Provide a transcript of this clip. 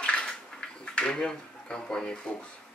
Инструмент компании Fox.